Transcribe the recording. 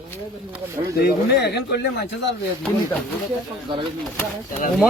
এগুলো এখন করলে মানুষ জালবে।